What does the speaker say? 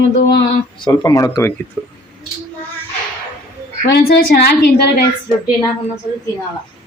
ಅದು. ಸ್ವಲ್ಪ ಮಾಡ್ಕೋಬೇಕಿತ್ತು. ಒಂದೊಂದ್ಸಲ ಚೆನ್ನಾಗಿ ತಿಂತಾರೆ ಗೈಸ್ ರೊಟ್ಟಿನ, ಒಂದೊಂದ್ಸಲ ತಿನ್ನಲ್ಲ.